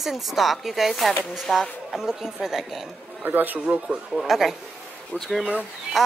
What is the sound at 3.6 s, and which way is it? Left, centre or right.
Speech, right.